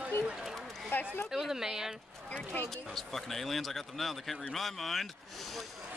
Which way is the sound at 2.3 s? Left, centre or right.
Left.